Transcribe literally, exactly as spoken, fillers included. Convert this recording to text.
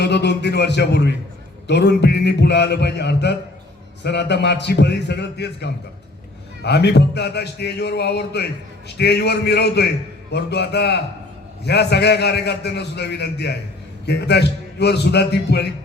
होतो दोन तीन वर्षापूर्वी, तरुण पिढीने पुढे आलं पाहिजे. अर्थात सर, आता मागची फळी सगळं तेच काम करतात. आम्ही फक्त आता स्टेजवर वावरतोय, स्टेजवर मिरवतोय. परंतु आता ह्या सगळ्या कार्यकर्त्यांना सुद्धा विनंती आहे की आता स्टेजवर सुद्धा ती पळी.